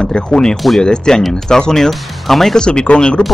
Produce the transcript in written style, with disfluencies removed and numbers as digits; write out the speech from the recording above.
Entre junio y julio de este año en Estados Unidos, Jamaica se ubicó en el grupo